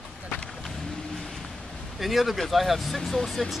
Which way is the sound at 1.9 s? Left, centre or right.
Centre.